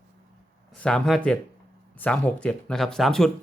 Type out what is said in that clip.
357 367นะครับ3ชุด